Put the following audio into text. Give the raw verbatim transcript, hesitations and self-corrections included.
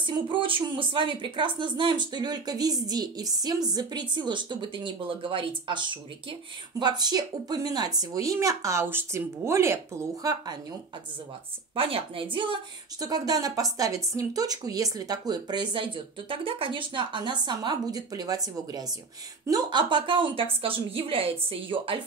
Всему прочему, мы с вами прекрасно знаем, что Лёлька везде и всем запретила, что бы то ни было говорить о Шурике, вообще упоминать его имя, а уж тем более плохо о нем отзываться. Понятное дело, что когда она поставит с ним точку, если такое произойдет, то тогда, конечно, она сама будет поливать его грязью. Ну, а пока он, так скажем, является ее альфа,